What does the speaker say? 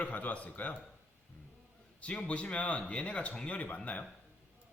가져왔을까요? 지금 보시면 얘네가 정렬이 맞나요?